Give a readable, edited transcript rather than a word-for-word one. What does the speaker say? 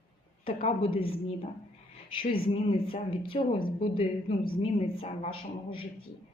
Така буде зміна. Щось зміниться від цього, буде, ну, зміниться в вашому житті.